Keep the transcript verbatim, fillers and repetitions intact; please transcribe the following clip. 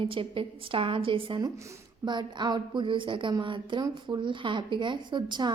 చెప్పి స్టార్ట్ చేశాను. But output చూసాక మాత్రం ఫుల్ హ్యాపీగా. సో.